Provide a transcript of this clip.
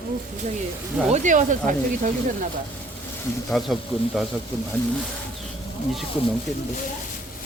세상에. 어제 와서 아니. 저기 적으셨나 봐. 이게 다섯 근, 다섯 근, 한 20근 넘겠는데.